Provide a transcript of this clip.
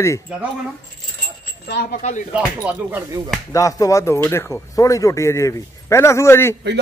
जी। ज्यादा होगा ना? 10 पक्का लीटर। 10 तो वाधू घट नहीं होगा। 10 तो ਵੱਧ ਹੋਊ। देखो, सोहनी झोटी है जी, ये भी पहला सूआ जी।